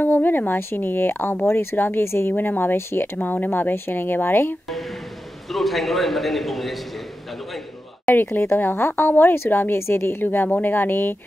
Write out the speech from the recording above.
န်ကုန်မြို့နယ်မှာရှိနေတဲ့အောင်ဘောဒီဆူတောင်းပြည့်စေတီဝင်းထဲမှာပဲရှိတဲ့ဓမ္မအောင်ထဲမှာပဲရှင်းလင်းခဲ့ပါတယ် ။သူတို့ထိုင်ကြတဲ့မတင်နေပုံနေရှိတယ်။ဒါလိုအပ်ကျွန်တော်တို့ အဲ့ဒီကလေး၃ယောက်ဟာအောင်ဘောဒီဆူတောင်းပြည့်စေတီလှူခံပုံတွေကနေ